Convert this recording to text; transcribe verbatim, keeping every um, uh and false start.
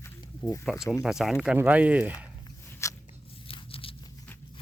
ปลูกผสมผสานกันไว้